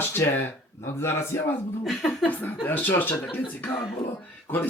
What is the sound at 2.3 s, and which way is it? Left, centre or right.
Speech, left.